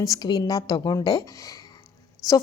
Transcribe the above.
ಸನ್ಸ್ಕ್ರೀನ್ನ ತೊಗೊಂಡೆ. ಸೊ.